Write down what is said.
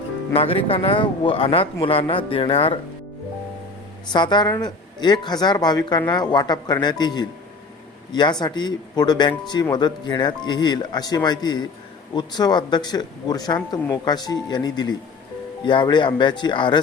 नागरिकांना व अनाथ मुलांना देणार. साधारण 1000 भाविकांना वाटप करण्यात येईल. यासाठी फूड बँकची मदत घेण्यात येईल, अशी माहिती उत्सव अध्यक्ष गुरुशांत मोकाशी यांनी दिली. यावेळी आंब्याची आरस.